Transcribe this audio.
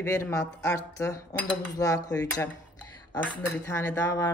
Biberim arttı. Onu da buzluğa koyacağım. Aslında bir tane daha var.